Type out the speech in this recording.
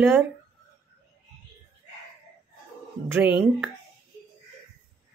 Drink.